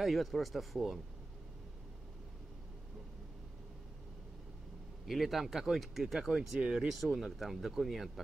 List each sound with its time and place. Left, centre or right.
0.0 s speech: centre
5.0 s speech: centre
6.1 s speech: centre
6.9 s speech: centre